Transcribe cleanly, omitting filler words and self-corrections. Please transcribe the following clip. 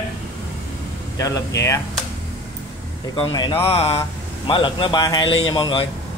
Trợ lực nhẹ. Thì con này nó mã lực nó 32 ly nha mọi người.